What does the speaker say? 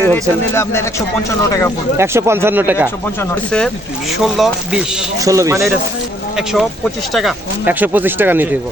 এটা নিলে আপনার 155 টাকা পড়বে। 155 টাকা। 155 হচ্ছে 16-20। 16-20। মানে এটা 125 টাকা। 125 টাকা নিতে।